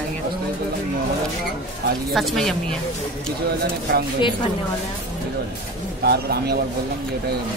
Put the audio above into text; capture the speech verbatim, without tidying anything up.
सच में यम्मी है, पेट भरने वाला है। তারপর আমি আবার বললাম যে এটা।